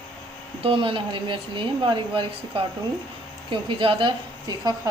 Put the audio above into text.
दो मैंने हरी मिर्च ली है, बारीक बारीक सी काटूंगी क्योंकि ज़्यादा तीखा खा।